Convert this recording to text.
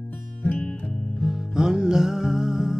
On love.